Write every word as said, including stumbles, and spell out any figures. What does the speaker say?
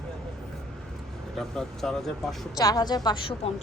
এটা আপনার চার হাজার পাঁচশো। চার হাজার পাঁচশো।